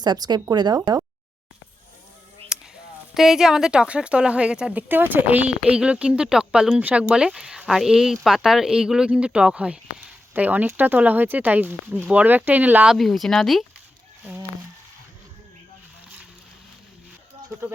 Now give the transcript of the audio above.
Subscribe করে দাও। তো এই যে আমাদের টক শাক তোলা হয়ে গেছে, আর দেখতে পাচ্ছ এইগুলো কিন্তু টক পালং শাক বলে, আর এই পাতার এইগুলো কিন্তু টক হয়, তাই অনেকটা তোলা হয়েছে, তাই বড় একটা এনে লাভই হয়েছে না দি। ছোট।